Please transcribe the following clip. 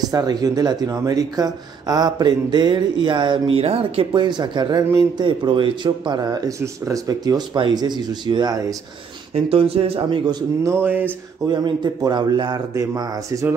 Esta región de Latinoamérica a aprender y a mirar qué pueden sacar realmente de provecho para sus respectivos países y sus ciudades. Entonces, amigos, no es obviamente por hablar de más, es